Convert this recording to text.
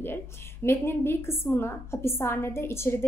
Metnin bir kısmını hapishanede içeride